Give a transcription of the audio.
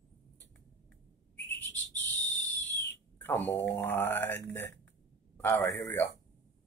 Come on. All right, here we go.